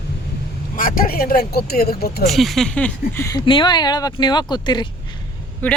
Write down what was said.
ಮಾತಾಡಿ ಏನ್ರ ಹಂಗೆ ಕೂತು ಎದಕ್ಕೆ ಬರ್ತದ? ನೀವ ಹೇಳ್ಬೇಕು, ನೀವ ಕೂತಿರಿ. ವಿಡಿಯೋ.